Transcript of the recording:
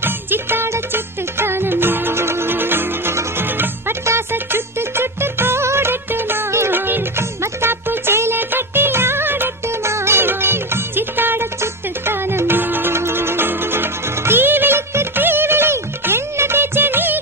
சித்தாட சுட்டு தானம்மா. பட்டாச சுட்டு சுட்டு போடட்டுமா, மத்தாப்பு சேலை கட்டி ஆடட்டுமா, சித்தாட சுட்டு தானம்மா. தீவிழுக்கு தீவிழி என்ன பேச்ச நீ.